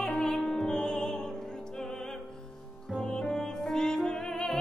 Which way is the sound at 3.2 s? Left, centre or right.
Centre.